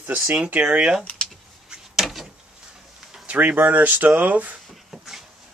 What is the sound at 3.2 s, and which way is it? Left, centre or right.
Speech, right.